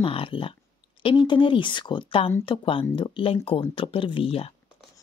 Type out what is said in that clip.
Amarla e m'intenerisco tanto quando la incontro per via.